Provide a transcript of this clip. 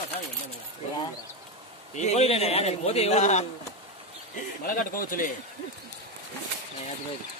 మళ్ళా కట్టుకోవచ్చులే.